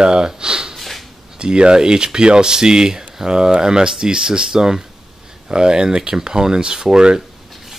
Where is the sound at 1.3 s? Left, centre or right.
Right.